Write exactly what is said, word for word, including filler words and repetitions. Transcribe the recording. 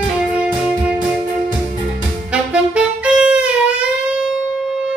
(no speech)